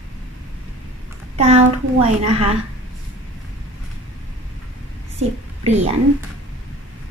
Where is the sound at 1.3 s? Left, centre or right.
Centre.